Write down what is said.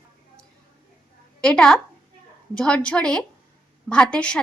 এটা ঝরঝরে ভাতের সাথে।